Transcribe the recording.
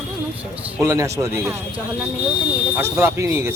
উনি শেষ। কল্যাণী হাসপাতালে নিয়ে গেছে? হ্যাঁ, জওহরলাল নেহরুতে নিয়ে গেছে। হাসপাতাল আপনি নিয়ে গেছেন?